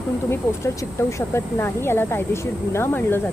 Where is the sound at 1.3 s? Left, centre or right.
Left.